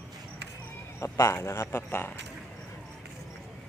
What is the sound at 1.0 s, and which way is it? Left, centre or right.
Speech, left.